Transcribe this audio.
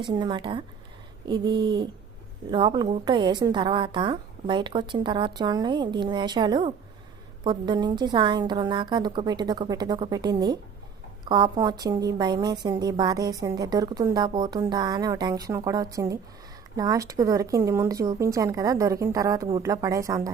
వేసిందన్నమాట. ఇది లోపల గూట్లో వేసిన తర్వాత బయటకు వచ్చిన తర్వాత చూడండి దీని వేషాలు. పొద్దున్నుంచి సాయంత్రం దాకా దుఃఖపెట్టి దుఃఖపెట్టి దుఃఖపెట్టింది. కోపం వచ్చింది, భయం వేసింది, బాధ వేసింది, దొరుకుతుందా పోతుందా అని ఒక టెన్షన్ కూడా వచ్చింది. లాస్ట్కి దొరికింది. ముందు చూపించాను కదా, దొరికిన తర్వాత గూట్లో పడేసాం.